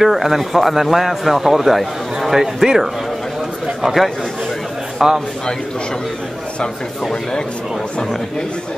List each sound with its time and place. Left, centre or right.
0.0 s speech: centre
3.8 s a man's voice: centre